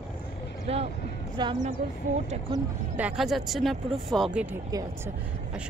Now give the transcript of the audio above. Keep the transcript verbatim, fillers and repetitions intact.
Ramnagar fort এখন দেখা যাচ্ছে না, পুরো ফগে ঢেকে আছে। আর।